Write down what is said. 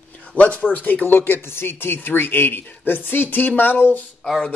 Let's first take a look at the CT380. The CT models are